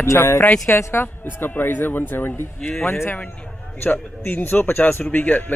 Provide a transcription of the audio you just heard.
अच्छा, प्राइस क्या है इसका? इसका प्राइस है 170। ये 170। 350 रुपये के।